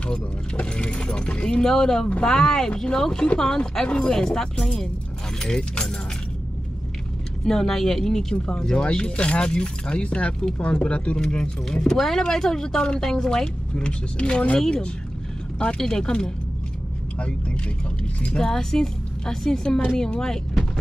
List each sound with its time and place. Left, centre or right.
0.7 s a woman's voice: left
3.9 s a woman's voice: left
7.4 s a woman's voice: centre
8.6 s speech: left
11.1 s a woman's voice: centre
15.8 s a woman's voice: centre
18.4 s a woman's voice: centre